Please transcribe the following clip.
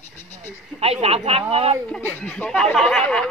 ให้3 ครั้งนะครับเอาลองครับผม